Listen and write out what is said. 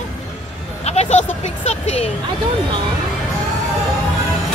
Am I supposed to pick something? I don't know.